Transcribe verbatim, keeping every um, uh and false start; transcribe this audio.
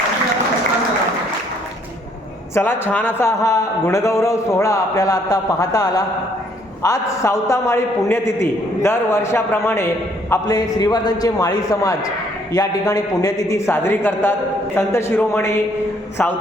चला, छान असा हा गुणगौरव सोहळा आपल्याला आता पाहता आला. आज सावता माळी पुण्यतिथी. दरवर्षाप्रमाणे आपले श्रीवर्धनचे माळी समाज या ठिकाणी पुण्यतिथी साजरी करतात. संत शिरोमणी सावता.